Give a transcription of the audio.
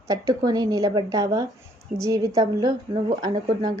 తట్టుకొని నిలబడ్డావా? జీవితంలో నువ్వు అనుకున్న.